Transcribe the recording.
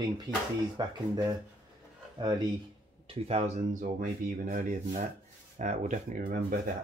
PCs back in the early 2000s or maybe even earlier than that will definitely remember that.